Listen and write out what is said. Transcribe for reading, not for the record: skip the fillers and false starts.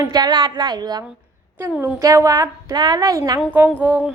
มันฉลาดหลายเรื่อง ถึงลุงแก้วว่าปลาไหลนั่งโก่งๆ